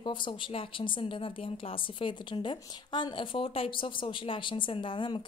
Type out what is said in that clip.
Of social actions ഉണ്ടെന്ന് അദ്ദേഹം classify ചെയ്തിട്ടുണ്ട്. ആ 4 types of social actions എന്താണെന്ന് നമുക്ക്